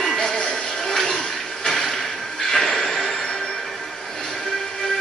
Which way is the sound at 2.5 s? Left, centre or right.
Centre.